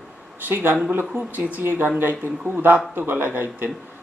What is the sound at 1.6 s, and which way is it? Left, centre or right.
Speech, right.